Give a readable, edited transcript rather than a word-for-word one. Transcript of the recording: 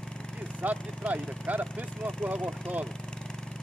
Guisado de traíra. Cara, pensa numa coisa gostosa.